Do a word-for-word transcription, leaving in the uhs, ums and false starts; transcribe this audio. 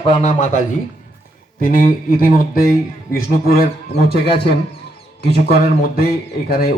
প্রাণা মাতাজি, তিনি ইতিমধ্যেই বিষ্ণুপুরে পৌঁছে গেছেন, কিছুক্ষণের মধ্যেই এখানে।